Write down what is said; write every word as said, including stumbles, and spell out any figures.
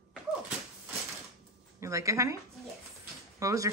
Cool. You like it, honey? Yes. What was your